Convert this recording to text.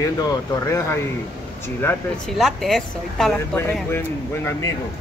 Viendo torreja y chilate. Y chilate, eso, ahí está las torrejas. Buen amigo.